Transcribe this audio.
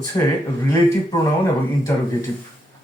হচ্ছে relative pronoun এবং interrogative.